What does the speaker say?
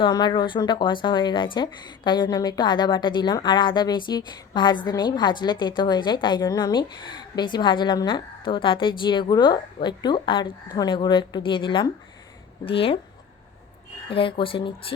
তো আমার রসুনটা কষা হয়ে গেছে, তাই জন্য আমি একটু আদা বাটা দিলাম। আর আদা বেশি ভাজতে নেই, ভাজলে তেতো হয়ে যায়, তাই জন্য আমি বেশি ভাজলাম না। তো তাতে জিরে গুঁড়ো একটু আর ধনে গুঁড়ো একটু দিয়ে দিলাম, দিয়ে এটাকে কষে নিচ্ছি।